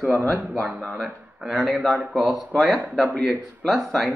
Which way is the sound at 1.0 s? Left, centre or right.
Centre.